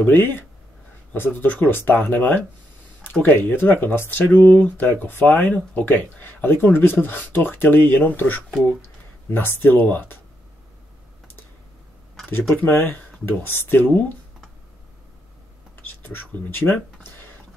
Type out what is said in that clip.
Dobrý, zase to trošku roztáhneme. OK, je to takhle na středu, to je jako fajn, OK. A teď, když bychom to chtěli jenom trošku nastylovat. Takže pojďme do stylů. Si trošku zmenšíme.